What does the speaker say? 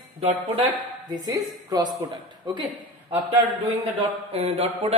dot product, this is cross product. Okay, after doing the dot product.